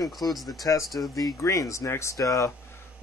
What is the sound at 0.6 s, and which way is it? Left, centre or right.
A man's voice, left.